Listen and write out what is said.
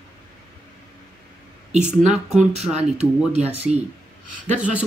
It's not contrary to what they are saying. That is why some